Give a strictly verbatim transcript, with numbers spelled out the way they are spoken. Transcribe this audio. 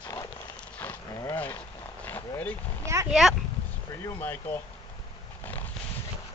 All right. Ready? Yep. Yep. This is for you, Michael.